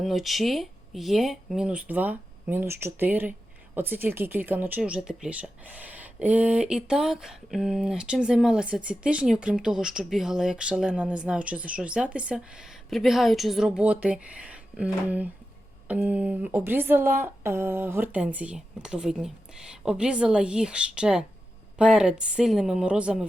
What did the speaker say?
Ночі є мінус 2, мінус 4. Оце тільки кілька ночей вже тепліше. І так, чим займалася ці тижні, окрім того, що бігала як шалена, не знаючи, за що взятися, прибігаючи з роботи, обрізала гортензії мітловидні. Обрізала їх ще перед сильними морозами.